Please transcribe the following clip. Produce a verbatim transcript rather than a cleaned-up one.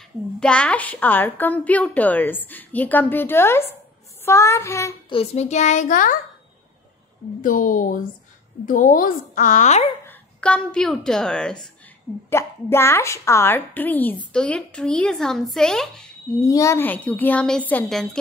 Dash are computers, ये computers फार हैं, तो इसमें क्या आएगा? Those. Those are computers. Dash are trees, तो ये ट्रीज हमसे नियर हैं क्योंकि हम इस सेंटेंस के।